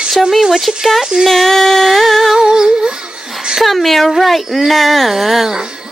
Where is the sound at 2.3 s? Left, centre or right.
Centre.